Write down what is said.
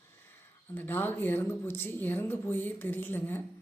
அந்த டாக் இறந்து போச்சு. இறந்து போயே தெரியலங்க.